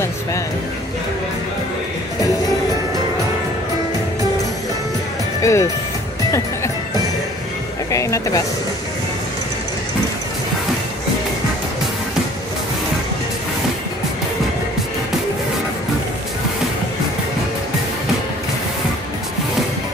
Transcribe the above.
And spin. Oof. Okay, not the best.